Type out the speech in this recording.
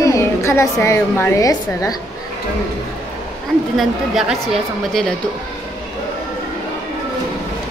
ཁ་ལག་ཟ་ཡ་ཡོད་མ་རེད་ཟེར་ར། འདི་ན་འདི་ལས་ཀ་བྱེད་ཡ་ཚང་མ་དེ་ལ་འདུག་